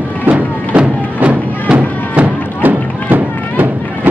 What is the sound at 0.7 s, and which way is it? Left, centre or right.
Music, right.